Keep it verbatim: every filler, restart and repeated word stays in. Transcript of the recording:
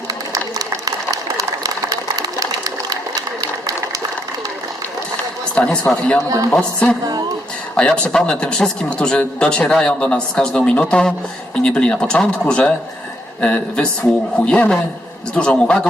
Stanisław i Jan Głęboccy. A ja przypomnę tym wszystkim, którzy docierają do nas z każdą minutą i nie byli na początku, że wysłuchujemy z dużą uwagą.